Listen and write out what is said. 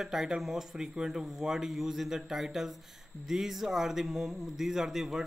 Title, most frequent word used in the titles. These are the words.